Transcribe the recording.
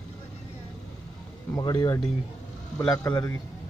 मकड़ी बैठी हुई ब्लैक कलर की।